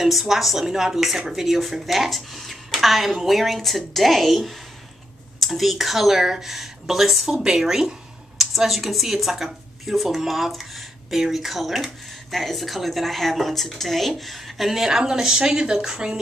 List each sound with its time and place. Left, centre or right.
0.0 s speech: centre